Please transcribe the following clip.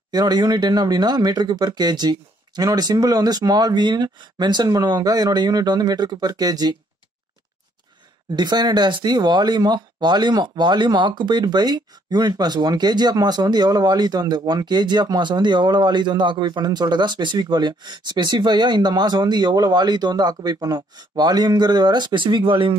இதனோட யூனிட் என்ன அப்படின்னா metre cube per KG. என்னோட சிம்பிள் வந்து ஸ்மால் வின்னு மென்ஷன் பண்ணுவாங்க. இதனோட யூனிட் வந்து metre cube per kg. Defined as the volume occupied by unit mass. 1 kg of mass வந்து எவ்வளோ வால்யூத்தை வந்து 1 kg of mass வந்து எவ்வளோ வால்யூத்தை வந்து ஆக்குபை பண்ணுன்னு சொல்றதா ஸ்பெசிஃபிக் வால்யூம். ஸ்பெசிஃபையா இந்த மாஸ் வந்து எவ்வளோ வால்யூத்தை வந்து ஆக்குபை பண்ணும். வால்யூம்ங்கிறது வேற, ஸ்பெசிஃபிக் வால்யூம்.